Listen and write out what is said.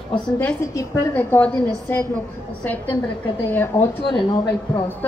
81. godine, 7. septembra, kada je otvoren ovaj prostor,